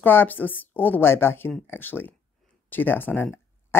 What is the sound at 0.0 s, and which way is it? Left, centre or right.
Speech, left.